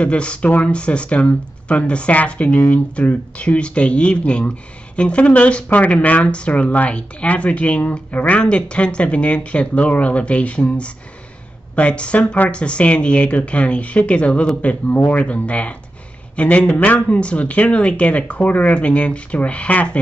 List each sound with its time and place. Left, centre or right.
0.0 s speech: left